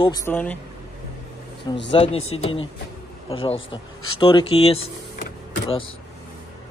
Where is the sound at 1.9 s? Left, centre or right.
Centre.